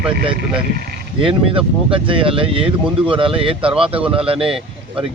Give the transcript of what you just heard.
అవుతున్నది. దేని మీద ఫోకస్ చేయాలి, ఏది ముందు కొనాలి, ఏది తర్వాత కొనాలనే మరి.